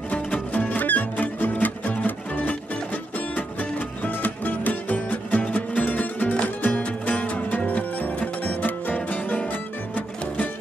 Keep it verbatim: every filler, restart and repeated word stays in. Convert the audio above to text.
(no speech)